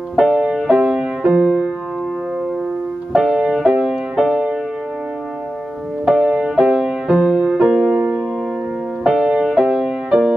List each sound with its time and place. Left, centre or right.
0.2 s music: centre
0.7 s music: centre
3.1 s music: centre
6.0 s music: centre
6.4 s music: centre
9.0 s music: centre